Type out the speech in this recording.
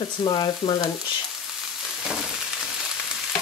For tomorrow for my lunch.